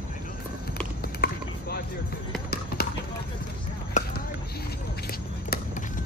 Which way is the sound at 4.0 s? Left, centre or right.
Left.